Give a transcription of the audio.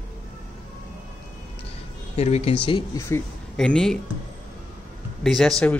Here we can see if any disaster will